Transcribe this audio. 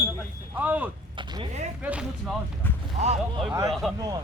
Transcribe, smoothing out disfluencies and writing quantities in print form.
아웃. 배트 놓치면 아웃이야. 아이고야.